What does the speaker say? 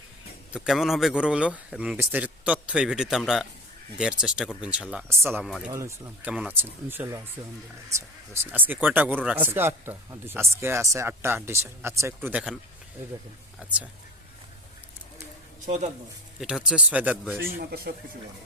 তো কেমন হবে গরুগুলো এবং বিস্তারিত তথ্য এই ভিডিওতে আমরা দেওয়ার চেষ্টা করবো ইনশাল্লাহ। আসসালামু আলাইকুম। ওয়ালাইকুম আসসালাম। কেমন আছেন? ইনশাল্লাহ আছি আলহামদুলিল্লাহ। আচ্ছা, ভালো আছেন। আজকে কয়টা গরু রাখছেন? আজকে 8টা হাড্ডি। আজকে আছে 8টা হাড্ডি সার। আচ্ছা, একটু দেখান। এই দেখেন। আচ্ছা, 6 দাঁত বয়স। এটা হচ্ছে 6 দাঁত বয়স। শিং মাথা সব কিছু ভালো।